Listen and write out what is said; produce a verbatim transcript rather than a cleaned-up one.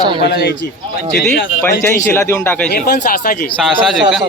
द्यायची. किती? पंच्याऐंशी ला देऊन टाकायची. हे पण सहा. सहा सहा आहे का?